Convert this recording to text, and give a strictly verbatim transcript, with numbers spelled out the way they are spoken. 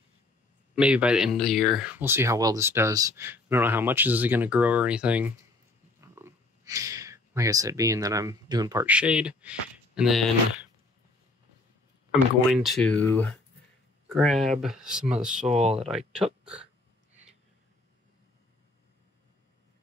Maybe by the end of the year, we'll see how well this does. I don't know how much this is gonna grow or anything. Um, like I said, being that I'm doing part shade. And then I'm going to grab some of the soil that I took.